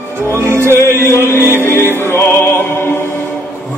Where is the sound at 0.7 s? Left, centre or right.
Left.